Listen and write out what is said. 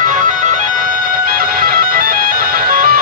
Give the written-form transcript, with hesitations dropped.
(no speech)